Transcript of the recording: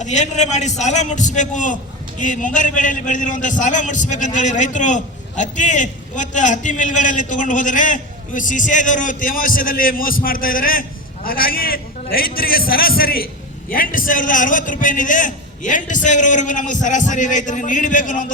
ಅದು ಏನಾರ ಮಾಡಿ ಸಾಲ ಮುಟ್ಟಿಸ್ಬೇಕು, ಈ ಮುಂಗಾರು ಬೆಳೆಯಲ್ಲಿ ಬೆಳೆದಿರುವಂಥ ಸಾಲ ಮುಟ್ಟಿಸ್ಬೇಕಂತೇಳಿ ರೈತರು ಹತ್ತಿ ಇವತ್ತು ಹತ್ತಿ ಮಿಲ್ಗಳಲ್ಲಿ ತಗೊಂಡು ಹೋದರೆ ಇವು CCIದವರು ತೇವಾಂಶದಲ್ಲಿ ಮೋಸ ಮಾಡ್ತಾ ಇದ್ದಾರೆ. ಹಾಗಾಗಿ ರೈತರಿಗೆ ಸರಾಸರಿ 8,060 ರೂಪಾಯಿ ಏನಿದೆ, 8,000ವರೆಗೂ ನಮಗೆ ಸರಾಸರಿ ರೈತರಿಗೆ ನೀಡಬೇಕು ಅನ್ನೋ.